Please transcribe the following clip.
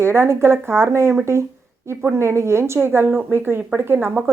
చేయడానికి గల కారణం ఏమిటి? ఇప్పుడు నేను ఏం చేయగలను? మీకు ఇప్పటికే నమ్మకం.